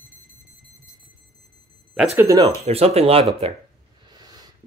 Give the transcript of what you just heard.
That's good to know. There's something live up there.